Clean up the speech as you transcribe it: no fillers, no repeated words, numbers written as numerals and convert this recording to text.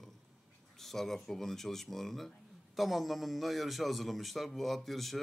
Sarraf Baba'nın çalışmalarını. Tam anlamında yarışa hazırlamışlar. Bu at yarışı.